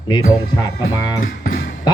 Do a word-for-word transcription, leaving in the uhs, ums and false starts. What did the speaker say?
มีธงชาติเข้ามา